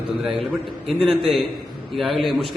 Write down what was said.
ತೊಂದರೆ ಆಗಿಲ್ಲ. ಬಟ್ ಎಂದಿನಂತೆ ಈಗಾಗಲೇ ಮುಷ್ಕರ.